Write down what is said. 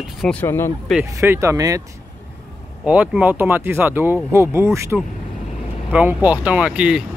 Funcionando perfeitamente. Ótimo automatizador, robusto, para um portão aqui.